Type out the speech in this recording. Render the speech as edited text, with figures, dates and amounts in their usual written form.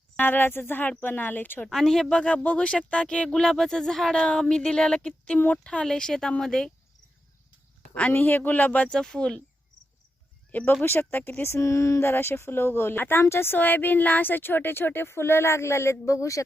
नारळाचं झाड पण आले छोट. आणि हे बघा, बघू शकता की गुलाबाचं झाड मी दिलेलं किती मोठं आलंय शेतामध्ये. आणि हे गुलाबाचं फूल, हे बघू शकता किती सुंदर असे फुलं उगवले. आता आमच्या सोयाबीनला असे छोटे छोटे फुलं लागलेले आहेत, बघू शकता.